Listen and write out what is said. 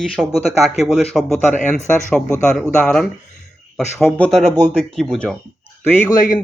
সভ্যতা কাকে বলে, সভ্যতার অ্যান্সার, সভ্যতার উদাহরণ বা সভ্যতাটা বলতে কি বোঝো। তো এইগুলাই কিন্তু।